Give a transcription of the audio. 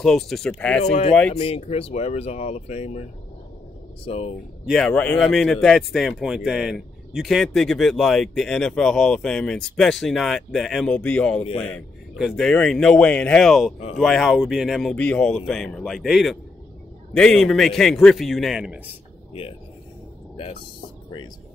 Close to surpassing Dwight's. I mean, Chris Webber's a Hall of Famer. So yeah, right. I mean, at that standpoint, then you can't think of it like the NFL Hall of Fame, and especially not the MLB Hall of Fame, because there ain't no way in hell Dwight Howard would be an MLB Hall of Famer. Like they didn't even make Ken Griffey unanimous. Yeah, that's crazy.